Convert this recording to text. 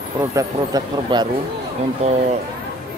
Produk-produk terbaru untuk.